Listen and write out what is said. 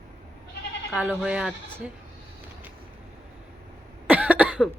কালো হয়ে আসছে।